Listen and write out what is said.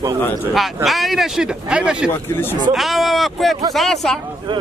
Haina shida, haina shida. Hawa wa kwetu sasa.